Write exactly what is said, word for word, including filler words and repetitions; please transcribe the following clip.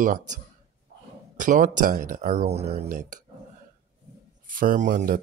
Cloth, cloth tied around her neck. Fermanda.